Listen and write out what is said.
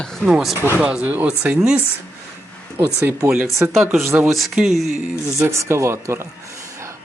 Ну, ось показую оцей низ, оцей поляк, це також заводський з екскаватора.